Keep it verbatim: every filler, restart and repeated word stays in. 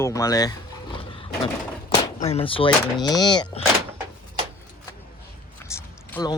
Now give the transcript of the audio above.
ลงมาเลย ไม่มันซวยอย่างนี้ ลง